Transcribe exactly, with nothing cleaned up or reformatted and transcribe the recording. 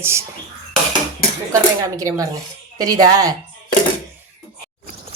குக்கர்லையும் காமிக்கிறேன் பாருங்க, தெரியுதா?